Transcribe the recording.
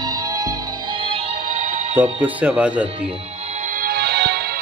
तो आपको इससे आवाज़ आती है।